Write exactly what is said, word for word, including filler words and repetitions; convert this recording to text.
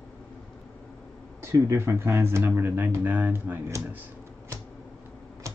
Two different kinds of number to ninety-nine. My goodness.